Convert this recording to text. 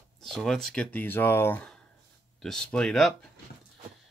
So let's get these all displayed up.